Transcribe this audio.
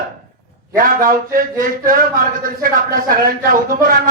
या गावचे ज्येष्ठ मार्गदर्शक आपल्या सगळ्यांच्या उदुंबरांना.